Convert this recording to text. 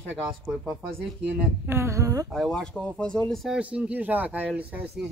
Chegar as coisas pra fazer aqui, né? Uhum. Aí eu acho que eu vou fazer o alicercinho aqui já, que aí o alicercinho.